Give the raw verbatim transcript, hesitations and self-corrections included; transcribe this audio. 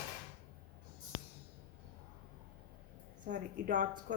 Sorry, ఈ dots.